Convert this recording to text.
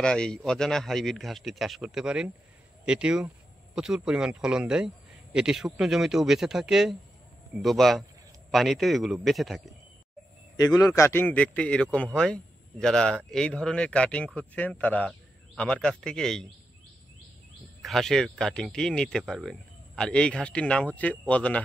তারা এই অজানা হাইব্রিড ঘাসটি চাষ করতে পারেন। এটিও প্রচুর পরিমাণ ফলন দেয়। এটি শুকনো জমিতেও বেঁচে থাকে, ডোবা পানিতেও এগুলো বেঁচে থাকে। এগুলোর কাটিং দেখতে এরকম হয়। যারা এই ধরনের কাটিং খুঁজছেন তারা আমার কাছ থেকে এই ঘাসের কাটিংটি নিতে পারবেন। আর এই ঘাসটির নাম হচ্ছে অজানা।